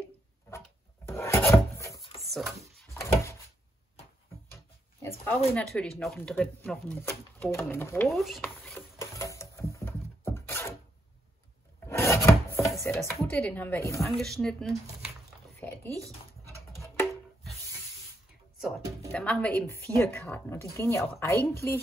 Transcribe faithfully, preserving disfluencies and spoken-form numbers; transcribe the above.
So. Jetzt brauche ich natürlich noch einen dritten, noch einen Bogen in Rot. Das ist ja das Gute, den haben wir eben angeschnitten. Fertig. So, dann machen wir eben vier Karten. Und die gehen ja auch eigentlich